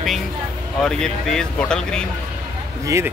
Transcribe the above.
Pink और ये तेज़ बॉटल ग्रीन। ये।